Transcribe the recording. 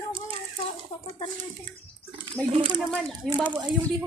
May bihon naman. Yung babo, ay, yung bihon.